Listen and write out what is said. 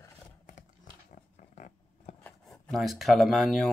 Nice colour manual.